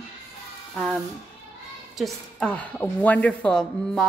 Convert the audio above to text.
Just a wonderful